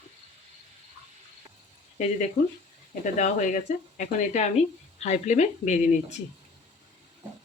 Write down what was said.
এই যে দেখুন, এটা দেওয়া হয়ে গেছে। এখন এটা আমি হাই ফ্লেমে ভেজে নিচ্ছি।